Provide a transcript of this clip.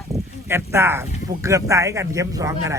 แอตตาผู้เกือบตายกันเข็มสองก็ได้